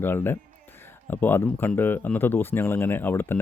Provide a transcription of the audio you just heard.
ഒരാളുടെ. അപ്പോൾ അതും കണ്ട് അന്നത്തെ ദിവസം ഞങ്ങളങ്ങനെ അവിടെ തന്നെ.